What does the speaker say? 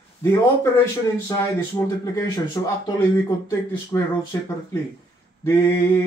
The operation inside is multiplication, so actually we could take the square root separately. The